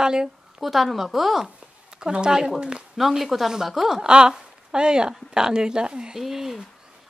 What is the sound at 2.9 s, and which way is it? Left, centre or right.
A woman's voice, centre.